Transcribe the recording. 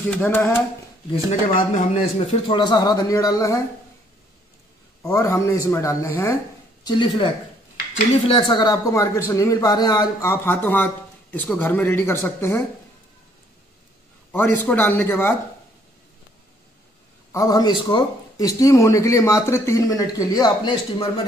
घिस देना है। घिसने के बाद में हमने इसमें फिर थोड़ा सा हरा धनिया डालना है और हमने इसमें डालने हैं chilli flake. Chilli flakes अगर आपको मार्केट से नहीं मिल पा रहे हैं, आज आप हाथों हाथ इसको घर में रेडी कर सकते हैं। और इसको डालने के बाद अब हम इसको स्टीम होने के लिए मात्र 3 मिनट के लिए अपने स्टीमर में।